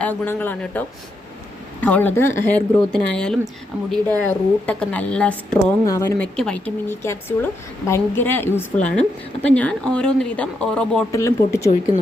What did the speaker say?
ഗുണങ്ങളാണ് കേട്ടോ ഉള്ളത്. ഹെയർ ഗ്രോത്തിനായാലും മുടിയുടെ റൂട്ടൊക്കെ നല്ല സ്ട്രോങ് ആവാനും ഒക്കെ vitamin E capsule ഭയങ്കര യൂസ്ഫുള്ളാണ്. അപ്പം ഞാൻ ഓരോന്ന് വീതം ഓരോ ബോട്ടിലും പൊട്ടിച്ചൊഴിക്കുന്നുണ്ട്.